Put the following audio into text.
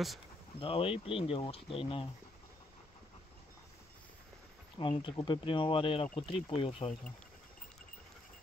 Da, e plin de urs de aia. Anul trecut pe primăvară era cu trei pui ursoaica.